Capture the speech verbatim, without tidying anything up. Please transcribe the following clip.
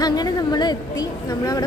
അങ്ങനെ നമ്മൾ എത്തി. നമ്മളവിടെ.